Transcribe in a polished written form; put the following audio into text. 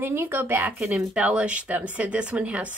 Then you go back and embellish them. So this one has